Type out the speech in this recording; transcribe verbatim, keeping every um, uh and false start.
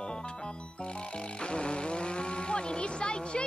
What did you say, Chief?